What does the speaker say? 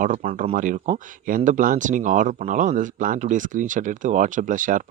Order பண்ணுற மாதிரி இருக்கும். எந்த பிளான்ட்ஸ் நீங்கள் ஆர்டர் பண்ணாலும் அந்த பிளான்ட்டுடைய ஸ்க்ரீன்ஷாட் எடுத்து வாட்ஸ்அப்பில் ஷேர்.